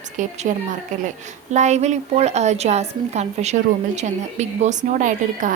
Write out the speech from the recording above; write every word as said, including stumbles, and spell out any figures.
Subscribe ചെയ്യാൻ മറക്കല്ലേ. ലൈവിൽ ഇപ്പോൾ ജാസ്മിൻ കൺഫെഷൻ റൂമിൽ ചെന്ന് ബിഗ് ബോസിനോടായിട്ടൊരു കാര്യം.